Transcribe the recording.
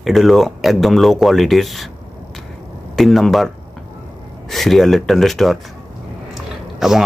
এটা হলো একদম লো কোয়ালিটির 3 নাম্বার সিরিয়ালের ট্রানজিস্টর। এবং